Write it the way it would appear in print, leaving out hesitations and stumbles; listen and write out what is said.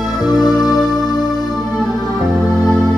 (no speech)